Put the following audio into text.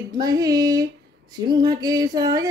విద్మహే సింహకేశాయ.